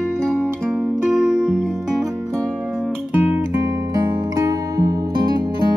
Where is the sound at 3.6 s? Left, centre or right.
Right.